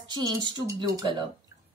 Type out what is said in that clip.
Changed to blue color.